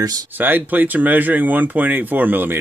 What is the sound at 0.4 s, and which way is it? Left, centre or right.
Speech, right.